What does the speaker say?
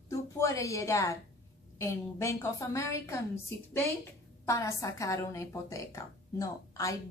Tú puedes llegar en Bank of America, en Citibank, para sacar una hipoteca. No, hay